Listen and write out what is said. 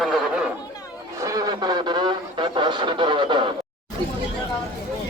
ಸಂಘವನ್ನು ಸಿನಿಮಾ ಕಲಾವಿದರು ಡಾಕ್ಟರ್ ಹರ್ಷವರ್ಧನ್.